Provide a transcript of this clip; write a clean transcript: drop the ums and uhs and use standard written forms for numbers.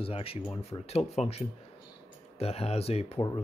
Is actually one for a tilt function that has a port.